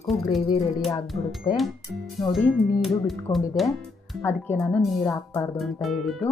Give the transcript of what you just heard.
Gravy ready ಆಗಿಬಿಡುತ್ತೆ. ನೋಡಿ, ನೀರು ಬಿಟ್ಕೊಂಡಿದೆ. ಅದಕ್ಕೆ ನಾನು ನೀರು ಹಾಕ್ಬಾರ್ದು ಅಂತ ಹೇಳಿದ್ದು.